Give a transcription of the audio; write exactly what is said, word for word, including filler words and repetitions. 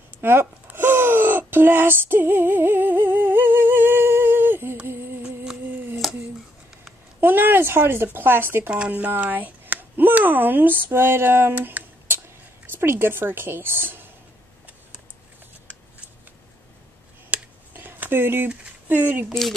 Oh, plastic! Well, not as hard as the plastic on my mom's, but, um, it's pretty good for a case. Booty, booty, booty.